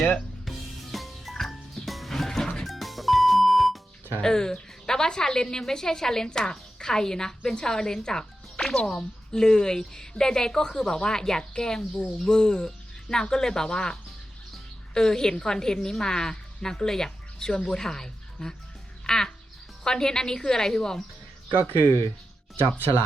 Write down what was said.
เยอะ ใช่ เออ แต่ว่า challenge เนี่ยไม่ใช่ challenge จากใครนะ เป็น challenge จากพี่บอมเลยใดๆก็คือแบบว่าอยากแกล้งบูเวอร์นางก็เลยแบบว่า เออ เห็นคอนเทนต์นี้มา นางก็เลยอยากชวนบูถ่ายนะ อ่ะ คอนเทนต์อันนี้คืออะไรพี่บอม ก็คือจับฉลาก